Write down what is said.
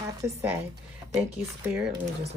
Have to say. Thank you, Spirit. Let me just